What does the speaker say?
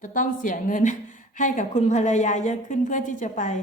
จะต้องเสียเงิน ให้กับคุณภรรยาเยอะขึ้นเพื่อที่จะไป